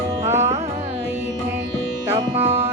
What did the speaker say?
हा इथे तपा.